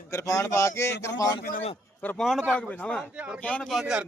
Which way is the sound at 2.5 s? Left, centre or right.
Centre.